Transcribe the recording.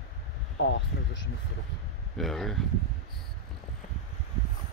Oh, das ist so schönes Foto. Ja.